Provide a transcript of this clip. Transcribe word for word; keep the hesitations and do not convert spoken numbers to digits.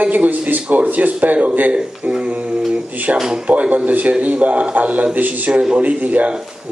Anche questi discorsi, io spero che mh, diciamo, poi quando si arriva alla decisione politica.